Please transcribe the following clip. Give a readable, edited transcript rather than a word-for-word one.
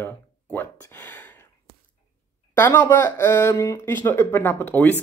Gut. Dann aber ist noch jemand neben uns.